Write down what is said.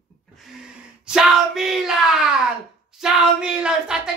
Ciao Milan! Ciao Milan, state